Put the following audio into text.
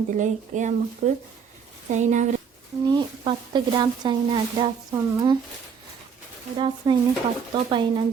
ഇതിലേക്ക് നമുക്ക് ചൈന ഇനി 10 gram China grass ഒന്ന് ഗ്രാസ് ഇനി 10ഓ 15.